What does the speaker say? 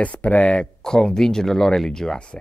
Despre convingerile lor religioase.